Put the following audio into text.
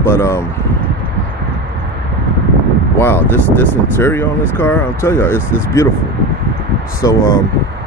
But wow, this interior on this car, I'll tell you, it's beautiful. So.